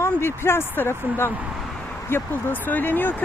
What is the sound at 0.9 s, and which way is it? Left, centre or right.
Speech, right.